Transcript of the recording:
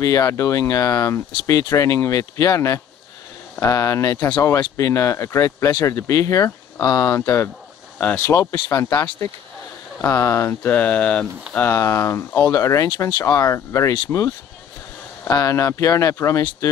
We are doing speed training with Bjørne, and it has always been a great pleasure to be here. The slope is fantastic, and all the arrangements are very smooth. And Bjørne promised to